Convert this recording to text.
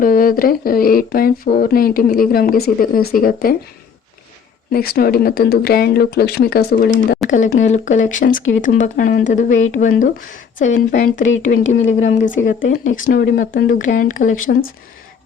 ನೋಡೋದಾದರೆ 8.490 ಮಿಲಿಗ್ರಾಮ್ಗೆ ಸಿಗತ್ತೆ. ನೆಕ್ಸ್ಟ್ ನೋಡಿ, ಮತ್ತೊಂದು grand look Lakshmi ಕಾಸುಗಳಿಂದ look collections, ಕಿವಿ ತುಂಬ ಕಾಣುವಂಥದ್ದು. ವೆಯ್ಟ್ ಬಂದು 7.320 ಮಿಲಿಗ್ರಾಮ್ಗೆ ಸಿಗುತ್ತೆ. ನೆಕ್ಸ್ಟ್ ನೋಡಿ, ಮತ್ತೊಂದು ಗ್ರ್ಯಾಂಡ್ ಕಲೆಕ್ಷನ್ಸ್.